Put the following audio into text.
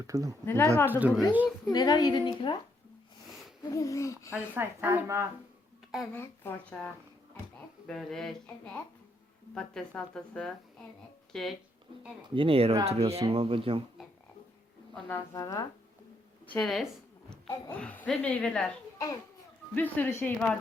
Bakalım. Uzakta Neler vardı bugün? dur biraz. Neler yedin İkra? Hadi say. Sarma, Evet. poğaça, Evet. börek, Evet. patates salatası, Evet. kek, Evet. Yine yere Kurabiye. oturuyorsun babacığım. Ondan sonra çerez Evet. ve meyveler. Evet. Bir sürü şey vardı.